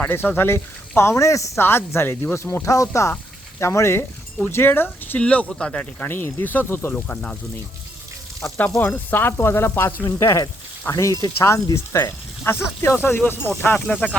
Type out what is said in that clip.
6:30 झाले, 6:45 झाले. दिवस मोठा होता, त्यामुळे उजेड शिल्लक होता, त्या ठिकाणी दिसत होतं लोकांना अजूनही. आत्ता पण 7 वाजायला 5 मिनटं आहेत आणि इथे छान दिसतंय. असंच ते असा दिवस मोठा असल्याचा.